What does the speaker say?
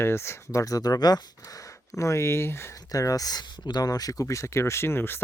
Jest bardzo droga. No i teraz udało nam się kupić takie rośliny już.